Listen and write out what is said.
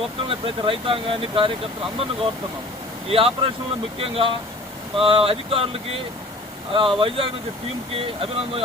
ఒక్కరిని, ప్రతి రైతాంగాన్ని, కార్యకర్తలు అందరినీ కోరుతున్నాం. ఈ ఆపరేషన్లో ముఖ్యంగా అధికారులకి, వైజాగ్ నుంచి టీంకి అభినందన.